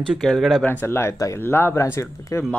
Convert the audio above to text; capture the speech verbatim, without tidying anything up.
ಕೆಳಗಡೆ ಬ್ರಾಂಚ್ ಎಲ್ಲ ಆಯಿತಾ, ಎಲ್ಲ ಬ್ರಾಂಚ್ಗಳ ಬಗ್ಗೆ.